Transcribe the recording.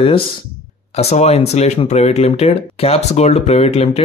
Asava Insulation Private Limited, Caps Gold Private Limited.